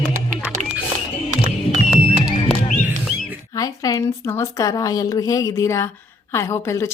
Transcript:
Hi friends, ನಮಸ್ಕಾರ. ಎಲ್ಲರೂ ಹೇಗಿದ್ದೀರಾ? I hope ಎಲ್ಲರೂ.